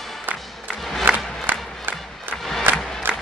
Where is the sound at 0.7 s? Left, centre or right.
Centre.